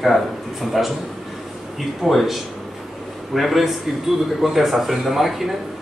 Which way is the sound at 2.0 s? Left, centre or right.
Centre.